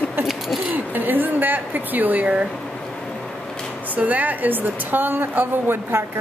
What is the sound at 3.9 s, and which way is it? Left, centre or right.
A woman's voice, right.